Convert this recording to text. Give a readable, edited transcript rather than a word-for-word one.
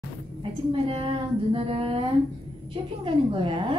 아줌마랑 누나랑 쇼핑 가는 거야.